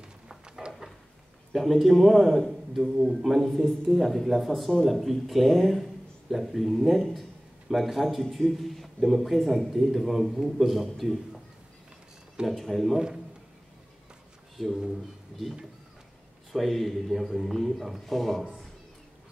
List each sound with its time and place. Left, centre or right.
0.3 s a sound: right
1.5 s a man's voice: centre
12.4 s speech: centre
15.3 s speech: centre
16.5 s speech: centre